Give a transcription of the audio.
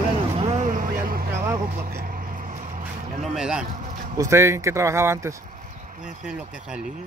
No, ya no trabajo porque ya no me dan. ¿Usted en qué trabajaba antes? Pues en lo que salí.